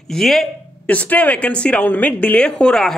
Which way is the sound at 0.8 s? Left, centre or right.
Left.